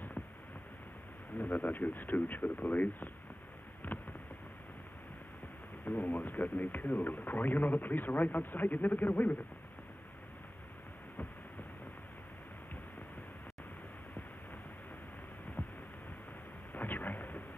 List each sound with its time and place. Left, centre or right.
1.4 s speech: left
3.9 s a sound: left
5.9 s speech: left
15.6 s hum: left
16.7 s thunder: left